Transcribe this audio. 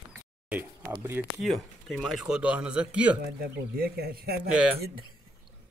Aí, abri aqui, ó. Tem mais codornas aqui, ó. Da bobeira que é batida.